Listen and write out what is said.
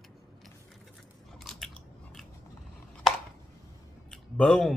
Boom.